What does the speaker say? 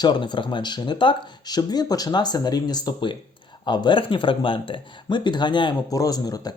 Чорний фрагмент шини так, щоб він починався на рівні стопи. А верхні фрагменти ми підганяємо по розміру та